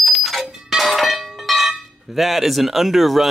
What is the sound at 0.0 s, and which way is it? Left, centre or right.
Music, centre.